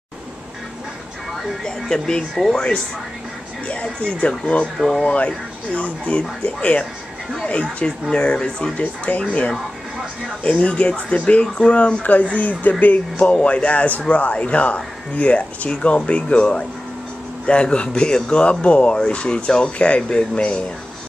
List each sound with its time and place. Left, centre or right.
1.3 s speech: centre
3.6 s speech: left
4.7 s speech: centre
5.0 s speech: left
8.1 s speech: centre
10.4 s speech: left